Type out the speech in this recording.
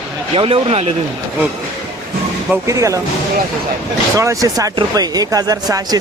येवल्यावरून आले तुम्ही? ओके. भाऊ, किती गेला? 1660 रुपये, 1600.